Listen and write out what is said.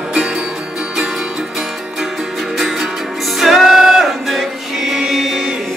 Turn the key.